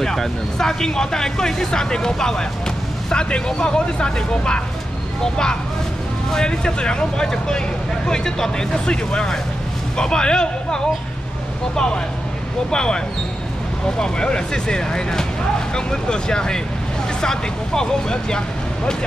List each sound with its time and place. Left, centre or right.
0.0 s speech: centre